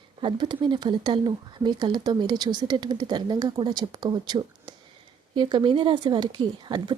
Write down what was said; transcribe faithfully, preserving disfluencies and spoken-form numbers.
అద్భుతమైన ఫలితాలను మీ కళ్ళతో మీరే చూసేటటువంటి తరుణంగా కూడా చెప్పుకోవచ్చు. ఈ యొక్క మీనరాశి వారికి అద్భుత.